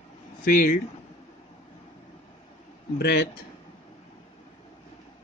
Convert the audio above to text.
Field breadth.